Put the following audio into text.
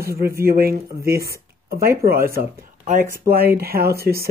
Reviewing this vaporiser. I explained how to